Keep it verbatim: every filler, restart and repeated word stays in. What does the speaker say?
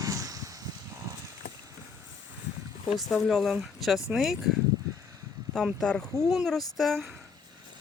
Поставляли часник, там тархун росте.